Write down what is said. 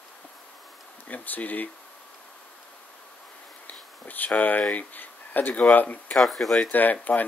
MCD, which I had to go out and calculate that, find